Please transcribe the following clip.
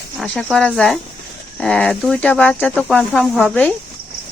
আশা করা যায় দুইটা বাচ্চা তো কনফার্ম হবেই।